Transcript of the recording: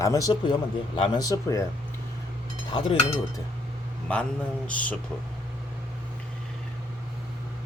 라면 스프 여면 돼요. 라면 스프에 다 들어있는 것 같아. 만능 스프.